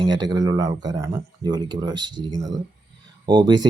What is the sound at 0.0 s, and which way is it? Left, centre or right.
Speech, centre.